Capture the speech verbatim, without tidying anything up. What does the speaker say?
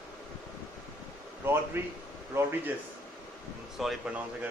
Rodri Rodriguez, sorry pronounce.